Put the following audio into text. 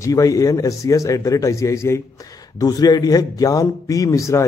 gyanscs@ICICI। दूसरी आईडी है ज्ञान पी मिश्रा।